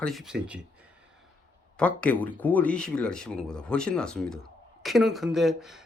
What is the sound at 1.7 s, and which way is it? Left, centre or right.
Speech, centre.